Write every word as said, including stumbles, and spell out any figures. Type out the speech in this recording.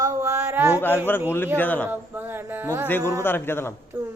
মোক একবার ঘুরলে ফিরে দিলাম, মোক যে ঘুরবো তারা ফিরে দিলাম।